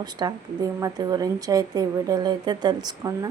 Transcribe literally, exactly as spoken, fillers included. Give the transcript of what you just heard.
Stock దిగుమతి గురించి అయితే ఈ వీడియోలో అయితే తెలుసుకుందాం.